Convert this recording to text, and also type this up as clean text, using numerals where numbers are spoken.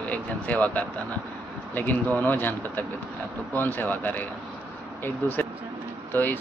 एक जन सेवा करता ना, लेकिन दोनों जन का तबीयत खराब तो कौन सेवा करेगा एक दूसरे। तो इस।